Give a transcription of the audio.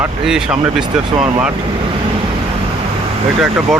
এই সামনে বিস্তার মাঠ, এটা একটা বড়।